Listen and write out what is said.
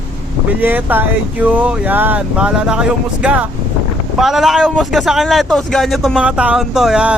Villeta, AQ, yan. Bahala na kayo musga. Bahala na kayo musga sa kanila. Ito, husgahan nyo itong mga taon to, yan.